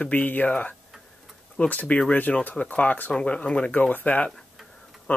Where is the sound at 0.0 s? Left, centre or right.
Left.